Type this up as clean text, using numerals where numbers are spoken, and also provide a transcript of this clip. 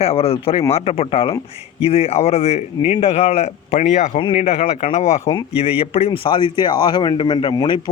அவரது துறை மாற்றப்பட்டாலும் இது அவரது நீண்டகால பணியாகவும் நீண்டகால கனவாகவும் இதை எப்படியும் சாதித்தே ஆக வேண்டும் என்ற முனைப்போடு.